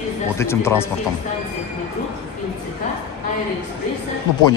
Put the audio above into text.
Вот этим транспортом. Ну, поняли.